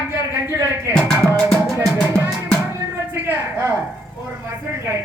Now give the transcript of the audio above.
அஞ்சாறு கஞ்சி கிடைக்கும். வச்சுக்க ஒரு மசூரி கிடைக்கும்.